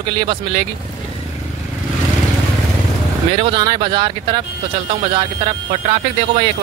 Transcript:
के लिए बस मिलेगी। मेरे को जाना है बाज़ार की तरफ, तो चलता हूँ बाज़ार की तरफ। और ट्रैफिक देखो भाई एक।